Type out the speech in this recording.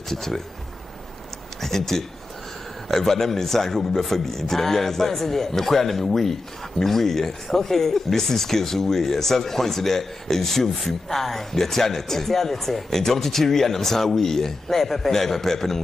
Kyekyere nti ɛfa nam ne nsa ahwɛ obi bɛfa bi nti na meyɛ ne sɛ mekɔɛ na mewei yɛ mesi scale so wei yɛ sɛ coins deɛ nsuo mfim deɛ tea na ɛte nti wɔn kyekyere wie a nam san wei yɛ na yɛ pɛpɛɛpɛ na.